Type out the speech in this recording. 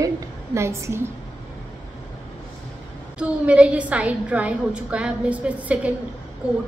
Nicely. तो मेरा ये साइड ड्राई हो चुका है। अब मैं इस पर सेकेंड कोट।